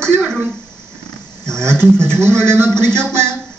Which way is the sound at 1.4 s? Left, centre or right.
Centre.